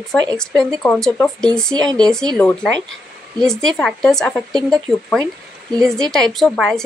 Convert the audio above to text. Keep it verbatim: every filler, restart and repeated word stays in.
Five, explain the concept of D C and A C load line. List the factors affecting the Q point. List the types of bias.